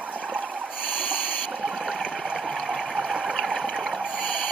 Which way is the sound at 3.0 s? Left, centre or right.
Centre.